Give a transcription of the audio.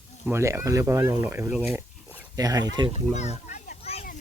บ่แล้วก็เหลือประมาณหน่อยๆ ลุงเอ้ย แต่ไฮ่เทิงขึ้นมา